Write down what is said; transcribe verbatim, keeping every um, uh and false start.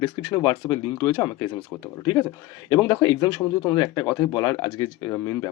ডিসক্রিপশনে হোয়াটসঅ্যাপের লিঙ্ক রয়েছে, আমাকে S M S করতে পারো, ঠিক আছে? এবং দেখো, এক্সাম সম্বন্ধে তোমাদের একটা কথাই বলার আজকে মেন।